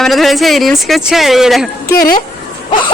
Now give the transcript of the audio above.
আমরা ধরেছে, রিলস করছে। আর এই দেখো কে রে।